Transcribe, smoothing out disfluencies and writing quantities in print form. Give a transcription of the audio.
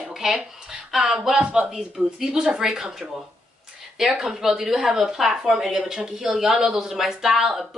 Okay. What else about these boots? These boots are very comfortable. They're comfortable. They do have a platform and you have a chunky heel. Y'all know those are my style of